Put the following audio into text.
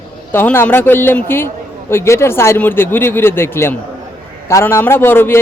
তখন আমরা করলাম কি, ওই গেটের চায়ের মধ্যে ঘুরে ঘুরে দেখলাম, কারণ আমরা বড় বিয়ে।